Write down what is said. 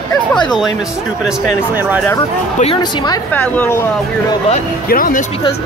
It's probably the lamest, stupidest Fantasyland ride ever, but you're going to see my fat little weirdo butt get on this because